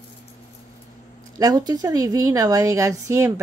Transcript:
La justicia divina va a llegar siempre.